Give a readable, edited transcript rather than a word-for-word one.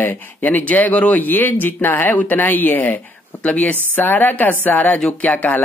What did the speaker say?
यानी जय गुरु ये जितना है उतना ही ये है, मतलब ये सारा का सारा जो क्या कहला।